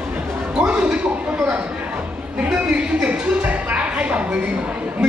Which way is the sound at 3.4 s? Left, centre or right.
Right.